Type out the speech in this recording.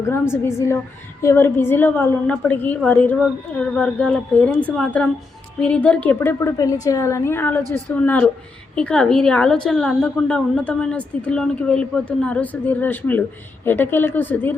Programmes బిజీలో ఎవరి బిజీలో వాళ్ళు ఉన్నప్పటికీ వారి ఇరు వర్గాల పేరెంట్స్ మాత్రం వీరిద్దరికి ఎప్పుడెప్పుడు పెళ్లి చేయాలని ఆలోచిస్తూ ఉన్నారు. ఇక వీరి ఆలోచనలు అందకుండా ఉన్నతమైన స్థితిలోనికి వెళ్ళిపోతున్నారు సుధీర్ రష్మిలు. ఎటకేలకు సుధీర్.